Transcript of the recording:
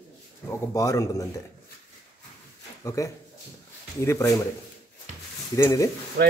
ఒక బార్ ఉంటుంది అంతే. ఓకే, ఇది ప్రైమరీ. ఇదేంది?